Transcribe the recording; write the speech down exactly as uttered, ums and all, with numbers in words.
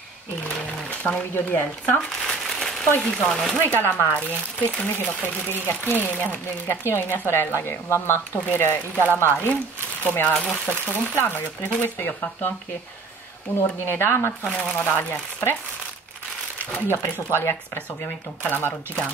E ci sono i video di Elsa. Poi ci sono due calamari, questi invece li ho presi per i gattini di mia, del gattino di mia sorella che va matto per i calamari, come a agosto è il suo compleanno, gli ho preso questo, gli ho fatto anche un ordine da Amazon e uno da AliExpress. Io ho preso su AliExpress ovviamente un calamaro gigante.